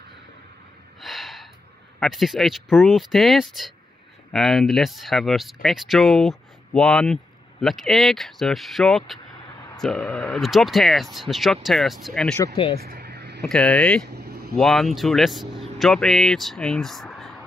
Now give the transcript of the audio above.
IP68 proof test, and let's have a extra one lucky egg, the shock, the drop test, the shock test, and the shock test. Okay, 1, 2, let's drop it and.